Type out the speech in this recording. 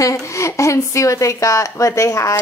and see what they got, what they had.